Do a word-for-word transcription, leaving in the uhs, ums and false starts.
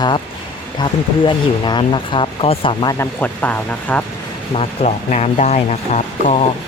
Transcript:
ครับ ถ้าเพื่อนๆหิวน้ำนะครับ ก็สามารถนำขวดเปล่านะครับ มากรอกน้ำได้นะครับ ก็